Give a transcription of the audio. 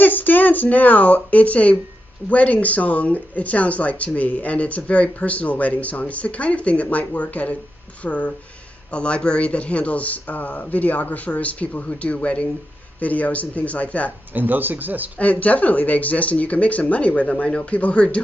It stands now, it's a wedding song, it sounds like to me, and it's a very personal wedding song. It's the kind of thing that might work for a library that handles videographers, people who do wedding videos and things like that. And those exist. And definitely they exist, and you can make some money with them. I know people who are